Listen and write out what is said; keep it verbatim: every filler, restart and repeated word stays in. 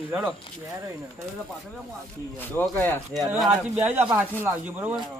લડો. તમે તો પાછળ બેહો, હું આગળ. જો કયા. તમે હાચી બેસી જાઓ, આપણે હાચીને લાવજો, બરોબર?